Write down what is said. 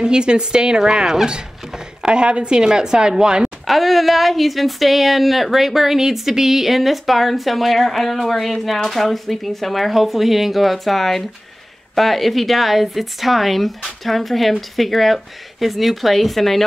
He's been staying around. I haven't seen him outside once. Other than that, he's been staying right where he needs to be in this barn somewhere. I don't know where he is now, probably sleeping somewhere. Hopefully he didn't go outside. But if he does, it's time for him to figure out his new place. And I know